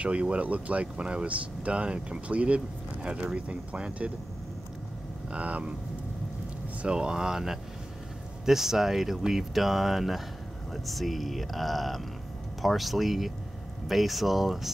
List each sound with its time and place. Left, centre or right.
0.0 s speech: right
5.3 s speech: right
6.8 s speech: centre